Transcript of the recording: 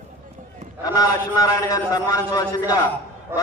కన్నా లక్ష్మీనారాయణ గారిని సన్మానించవలసిందిగా.